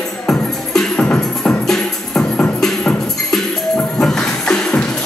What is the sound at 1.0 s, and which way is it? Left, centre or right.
Music, centre.